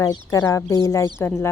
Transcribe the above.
करा, बेल आयकनला.